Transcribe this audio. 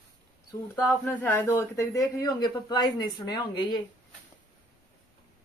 Suit तो आपने शायद और कितने भी देख ही होंगे, पर प्राइस नहीं सुने होंगे ये।